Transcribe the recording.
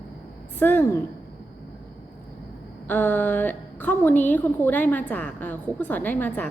ซึ่ง ข้อมูลนี้คุณครูได้มาจากครูผู้สอนได้มาจาก